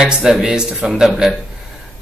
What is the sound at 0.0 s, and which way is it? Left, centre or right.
Speech, centre.